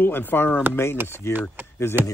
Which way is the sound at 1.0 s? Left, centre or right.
Left.